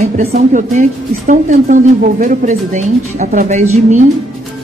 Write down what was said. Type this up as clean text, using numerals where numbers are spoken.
A impressão que eu tenho é que estão tentando envolver o presidente através de mim.